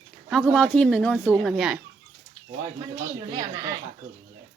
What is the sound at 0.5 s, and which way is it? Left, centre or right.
Speech, centre.